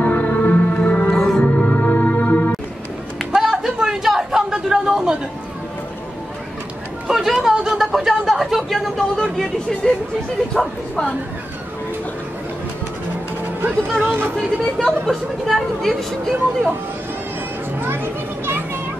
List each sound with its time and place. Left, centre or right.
0.0 s music: left
1.1 s music: centre
1.4 s music: left
3.3 s a sound: centre
7.1 s a sound: centre
7.4 s speech: centre
14.3 s speech: centre
17.7 s children playing: right